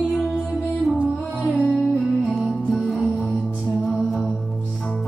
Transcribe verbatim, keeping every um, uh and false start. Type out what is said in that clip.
You live in water at the tops.